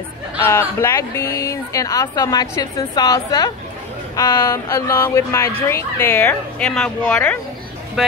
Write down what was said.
Black beans and also my chips and salsa, along with my drink there and my water. But